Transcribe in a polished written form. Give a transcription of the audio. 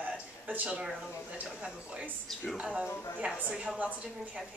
With children around the world that don't have a voice. It's beautiful. Yeah, so we have lots of different campaigns.